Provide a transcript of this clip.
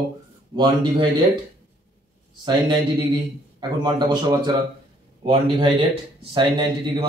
One divided sine 90 degree. এখন মানটা বসাও বাচ্চারা, 1 divided sine 90 degree.